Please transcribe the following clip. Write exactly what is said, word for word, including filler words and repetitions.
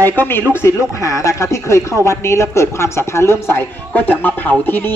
ก็มีลูกศิษย์ลูกหานะคะที่เคยเข้าวัดนี้แล้วเกิดความศรัทธาเลื่อมใสก็จะมาเผาที่นี่